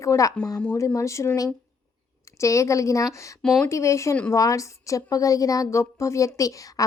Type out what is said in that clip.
కూడా మామూలు మనుషుల్ని చేయగలిగిన మోటివేషన్ వర్డ్స్ చెప్పగలిగిన గొప్ప వ్యక్తి.